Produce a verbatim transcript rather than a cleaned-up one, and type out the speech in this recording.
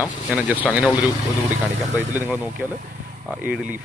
ഞാൻ ജസ്റ്റ് അങ്ങനെയുള്ളൊരു ഇതുകൂടി കാണിക്കാം. ഇതിൽ നിങ്ങൾ നോക്കിയാൽ ഏഴ് ലീഫ്.